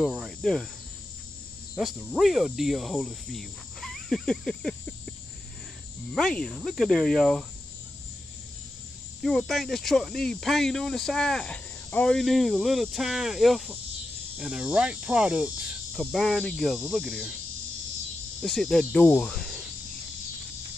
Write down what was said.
Right there. That's the real deal, Holyfield. Man, look at there, y'all. You would think this truck need paint on the side. All you need is a little time, effort, and the right products combined together. Look at there. Let's hit that door.